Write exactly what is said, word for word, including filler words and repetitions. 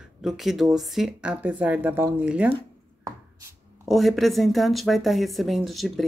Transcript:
Do que doce, apesar da baunilha. O representante vai tá recebendo de brinde.